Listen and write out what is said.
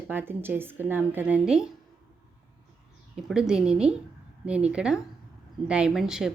చపాతీని చేసుకున్నాం కదండి. ఇప్పుడు దీనిని నేను ఇక్కడ డైమండ్ షేప్.